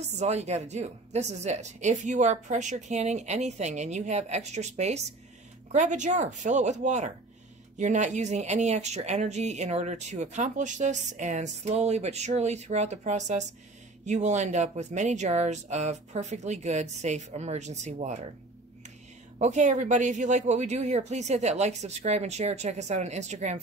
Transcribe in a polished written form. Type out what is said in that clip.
This is all you got to do. This is it. If you are pressure canning anything and you have extra space, grab a jar, fill it with water. You're not using any extra energy in order to accomplish this, and slowly but surely throughout the process, you will end up with many jars of perfectly good, safe emergency water. Okay, everybody, if you like what we do here, please hit that like, subscribe, and share. Check us out on Instagram,